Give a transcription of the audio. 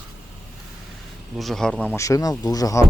Дуже гарна машина, в дуже гарному.